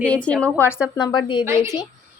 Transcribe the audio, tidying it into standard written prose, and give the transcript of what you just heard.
দিয়েছি, imo WhatsApp number দিয়ে দিয়েছি।